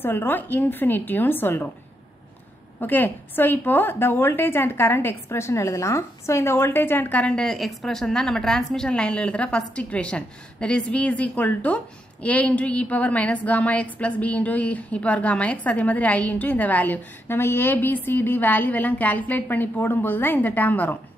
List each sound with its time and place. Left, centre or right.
0.0 s a woman's voice: left
2.8 s a woman's voice: left
7.5 s a woman's voice: centre; by 20.9 s left